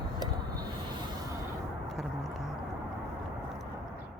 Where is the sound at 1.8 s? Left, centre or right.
Centre.